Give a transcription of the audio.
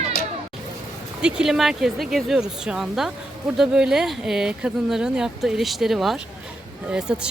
Dikili merkezde geziyoruz şu anda. Burada böyle kadınların yaptığı el işleri var. Satış.